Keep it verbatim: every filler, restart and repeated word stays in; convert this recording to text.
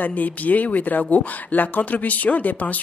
Nébié Ouedraogo, la contribution des pensions.